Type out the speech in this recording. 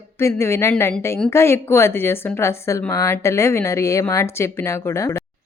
చెప్పింది వినండి అంటే ఇంకా ఎక్కువ అతి చేస్తుంటారు. అస్సలు మాటలే వినరు ఏ మాట చెప్పినా కూడా.